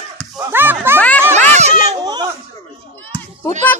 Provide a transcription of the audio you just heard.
Back, back, back! Upa.